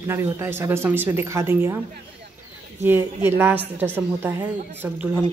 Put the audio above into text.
जितना भी होता है सब रस्म इसमें दिखा देंगे हम। ये लास्ट रस्म होता है सब दुल्हन।